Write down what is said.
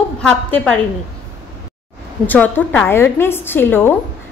ভাবতে পারিনি। যত টায়ার্ডনেস ছিল।